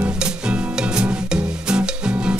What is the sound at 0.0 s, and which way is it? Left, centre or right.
Music, centre.